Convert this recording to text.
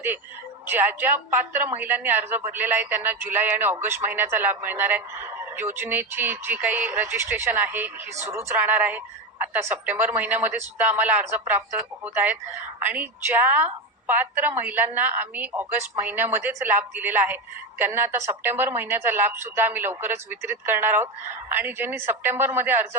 ज्या ज्या पात्र महिलांनी अर्ज भरलेला आहे त्यांना जुलै आणि ऑगस्ट महिन्याचा लाभ मिळणार आहे. योजनेची जी काही रजिस्ट्रेशन आहे ही सुरूच राहणार आहे. आता सप्टेंबर महिन्यामध्ये सुद्धा आम्हाला अर्ज प्राप्त होत आहेत आणि ज्या पात्र महिलांना आम्ही ऑगस्ट महिन्यामध्येच लाभ दिलेला आहे त्यांना आता सप्टेंबर महिन्याचा लाभ सुद्धा आम्ही लवकरच वितरित करणार आहोत आणि ज्यांनी सप्टेंबरमध्ये अर्ज